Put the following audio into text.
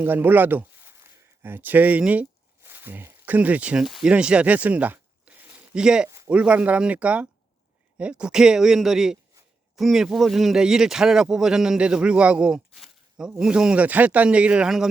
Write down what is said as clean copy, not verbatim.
건 몰라도 죄인이 큰 소리 치는 이런 시대가 됐습니다. 이게 올바른 나라입니까? 국회의원들이 국민이 뽑아줬는데 일을 잘해라 뽑아줬는데도 불구하고 웅성웅성 잘했다는 얘기를 하는 겁니다.